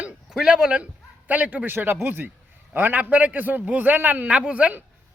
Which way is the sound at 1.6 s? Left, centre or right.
Right.